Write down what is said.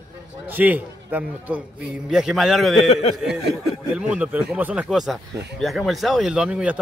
Sí, estamos un viaje más largo del mundo, pero cómo son las cosas. Viajamos el sábado y el domingo ya estamos.